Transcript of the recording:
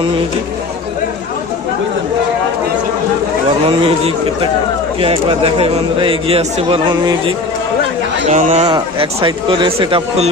Music, Barman music এটাকে একবার দেখাই বন্ধুরা। এগিয়ে আসছে বর্মন মিউজিক, কেননা এক সাইড করে সেট আপ।